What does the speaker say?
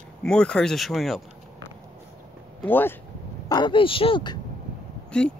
More cars are showing up. What? I'm a bit shook.